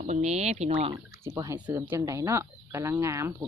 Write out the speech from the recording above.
เบิ่งแหน่พี่น้อง สิบ่ให้เสริมจั่งใดเนาะ กำลังงามพุ้น